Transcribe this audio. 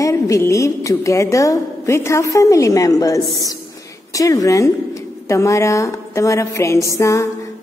We live together with our family members. Children, તમારા ફ્રેન્ડ્સના.